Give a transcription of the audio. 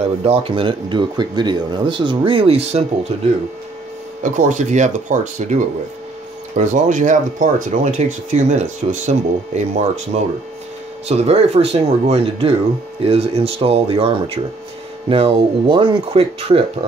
I would document it and do a quick video. Now this is really simple to do, of course, if you have the parts to do it with. But as long as you have the parts, it only takes a few minutes to assemble a Marx motor. So the very first thing we're going to do is install the armature. Now, one quick trip.